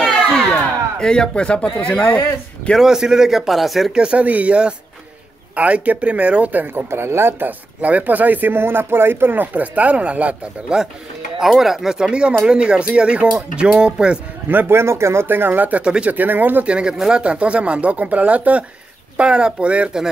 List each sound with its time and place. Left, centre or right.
0.9 s speech: centre
2.8 s a man's voice: centre
3.9 s speech: centre
11.3 s speech: centre
14.5 s speech: right
15.2 s speech: right
17.0 s speech: centre